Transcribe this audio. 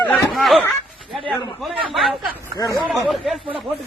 Case போட்டு.